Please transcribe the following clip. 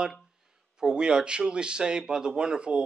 For we are truly saved by the wonderful